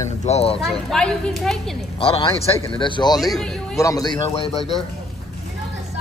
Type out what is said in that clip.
In the vlog. So. Why you keep taking it? I ain't taking it. That's y'all leaving it. What, I'm gonna leave her way back there?